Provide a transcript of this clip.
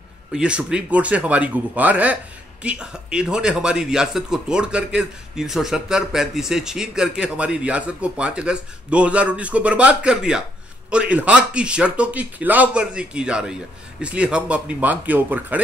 ये supreme court से हमारी गुहार है कि इन्होंने हमारी रियासत को तोड़ करके 370, 35 छीन करके हमारी रियासत को 5 अगस्त 2019 को बर्बाद कर दिया और इल्हाक की शर्तों की खिलाफ वर्जी की जा रही है। इसलिए हम अपनी मांग के ऊपर खड़े।